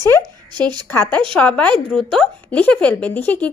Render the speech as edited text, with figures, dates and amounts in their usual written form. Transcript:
সেই খাতায় সবাই দ্রুত লিখে ফেলবে। লিখে কি